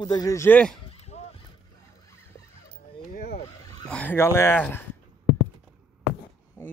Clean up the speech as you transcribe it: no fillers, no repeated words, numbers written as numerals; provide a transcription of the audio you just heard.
Da GG. Aí, galera.